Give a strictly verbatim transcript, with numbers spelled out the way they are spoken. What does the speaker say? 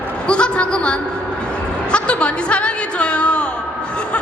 뿌듯하구만. 핫도 많이 사랑해줘요.